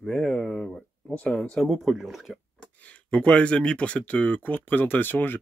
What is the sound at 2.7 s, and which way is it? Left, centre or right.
Speech, centre.